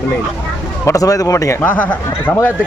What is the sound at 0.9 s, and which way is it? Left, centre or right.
Speech, left.